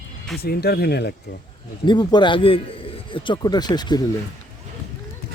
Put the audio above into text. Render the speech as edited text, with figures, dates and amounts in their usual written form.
কিছু ইন্টারভিউ নেওয়া লাগতো। নিবু পরে, আগে চক্করটা শেষ করে নিলে।